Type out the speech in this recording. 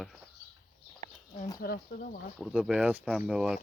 Ön tarafta da var. Burada beyaz pembe var.